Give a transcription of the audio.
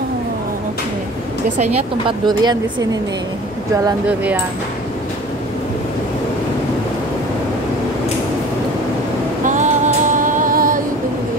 Oh, nih. Biasanya tempat durian di sini nih, jualan durian. Hai, durian.